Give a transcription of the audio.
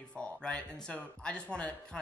You fall, right? And so I just want to kind